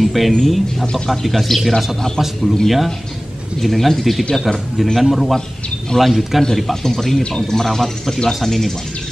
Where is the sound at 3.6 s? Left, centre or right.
Centre.